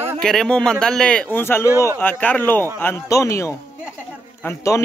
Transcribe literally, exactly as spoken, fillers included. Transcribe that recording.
Queremos mandarle un saludo a Carlos Antonio. Antonio.